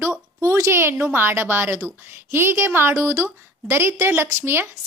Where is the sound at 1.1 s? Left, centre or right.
Right.